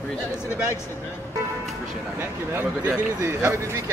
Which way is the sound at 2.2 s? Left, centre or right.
Right.